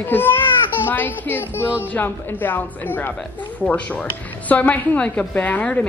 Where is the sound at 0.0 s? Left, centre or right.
Left.